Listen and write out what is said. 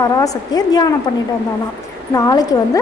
பராசக்தியை தியானம் பண்ணிட்டு வந்தானா. நாளைக்கு வந்து.